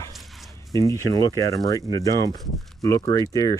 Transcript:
And you can look at them right in the dump. Look right there.